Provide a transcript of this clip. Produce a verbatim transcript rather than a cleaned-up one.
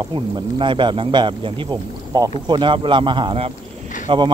หุ่นเหมือนนายแบบนางแบบอย่างที่ผมบอกทุกคนนะครับ เวลามาหานะครับ เอาประมาณ